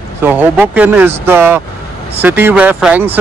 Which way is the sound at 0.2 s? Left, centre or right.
Centre.